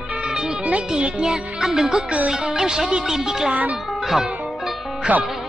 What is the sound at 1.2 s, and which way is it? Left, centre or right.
Speech, centre.